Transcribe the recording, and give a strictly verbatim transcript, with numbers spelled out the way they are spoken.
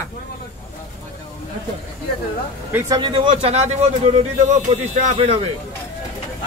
Pick সবজি দেবো, চানা দেবো, দুটো রুটি দেবো, পঁচিশ টাকা প্লেট হবে।